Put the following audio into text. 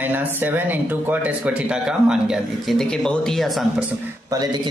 -7 into cot square theta का मान ज्ञात कीजिए। देखिए बहुत ही आसान प्रश्न, पहले देखिए।